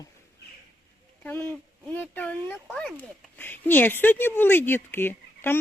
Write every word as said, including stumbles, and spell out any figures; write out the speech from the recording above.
Там ніхто не ходить. Ні, сьогодні були дітки. Там.